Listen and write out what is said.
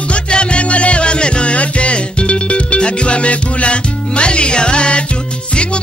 Kuta ameng'olewa meno yote akiwa amekula mali ya watu. Siku.